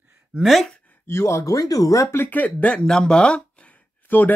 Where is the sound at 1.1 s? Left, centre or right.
Left.